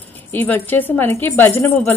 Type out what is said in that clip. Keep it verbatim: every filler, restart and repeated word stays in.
ఇవి వచ్చేసి మనకి భజన మువ్వలు.